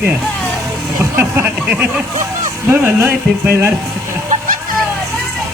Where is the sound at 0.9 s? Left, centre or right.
Right.